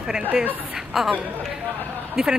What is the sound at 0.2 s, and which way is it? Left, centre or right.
Speech, right.